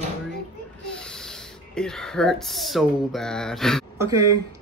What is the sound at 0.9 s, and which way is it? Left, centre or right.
Speech, centre.